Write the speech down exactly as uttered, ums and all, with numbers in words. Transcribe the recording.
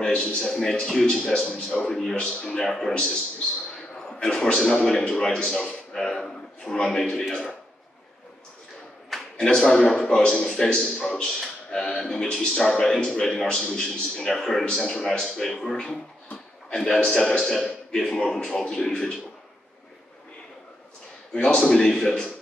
Organizations have made huge investments over the years in their current systems. And of course, they're not willing to write this off um, from one day to the other. And that's why we are proposing a phased approach uh, in which we start by integrating our solutions in their current centralized way of working, and then step by step give more control to the individual. We also believe that